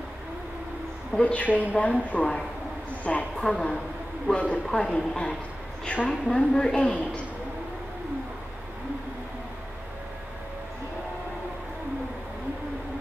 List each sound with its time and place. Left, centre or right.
1.2 s a woman's voice: left
4.6 s a woman's voice: centre